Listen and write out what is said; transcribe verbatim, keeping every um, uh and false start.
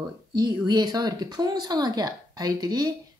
이 의해서 이렇게 풍성하게 아이들이.